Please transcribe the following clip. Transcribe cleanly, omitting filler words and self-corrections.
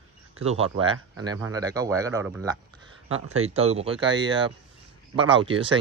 Cái thu hoạch quả anh em ha, nó đã có quả cái đầu là mình lặt. Đó, thì từ một cái cây bắt đầu chuyển sang.